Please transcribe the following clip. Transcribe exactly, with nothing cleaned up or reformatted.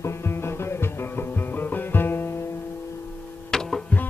(no speech)